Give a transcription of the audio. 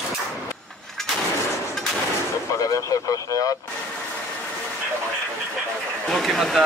פגזים של 10 שניות. מברוק אם אתה.